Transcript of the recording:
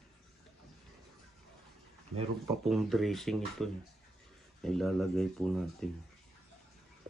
Meron pa pong dressing ito eh. Ilalagay po natin.